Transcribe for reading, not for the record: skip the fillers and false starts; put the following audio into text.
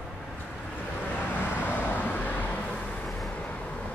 (no speech)